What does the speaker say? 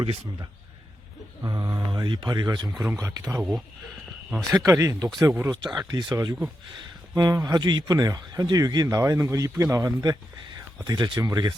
모르겠습니다. 이파리가 좀 그런 것 같기도 하고, 색깔이 녹색으로 쫙 돼 있어 가지고 아주 이쁘네요. 현재 여기 나와 있는 건 이쁘게 나왔는데 어떻게 될지 모르겠어요.